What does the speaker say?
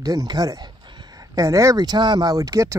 Didn't cut it. And every time I would get to